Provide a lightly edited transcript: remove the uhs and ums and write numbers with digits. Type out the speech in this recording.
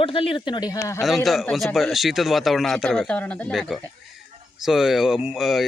ತೋಟದಲ್ಲಿ ಇರುತ್ತೆ ನೋಡಿ. ಅಂದ್ರೆ ಒಂದು ಸ್ವಲ್ಪ ಶೀತದ ವಾತಾವರಣ ಆ ಥರ ಬೇಕು. ವಾತಾವರಣದಲ್ಲಿ ಆಗುತ್ತೆ. ಸೊ.